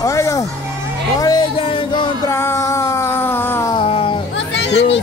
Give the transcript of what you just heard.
Oiga, podéis encontrar.